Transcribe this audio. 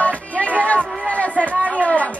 ¿Quién quiere subir al escenario?